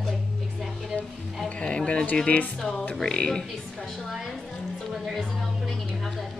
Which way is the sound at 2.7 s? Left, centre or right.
Left.